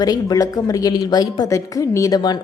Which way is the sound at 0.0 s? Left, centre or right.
Left.